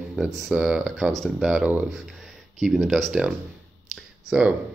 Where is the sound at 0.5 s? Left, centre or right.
Centre.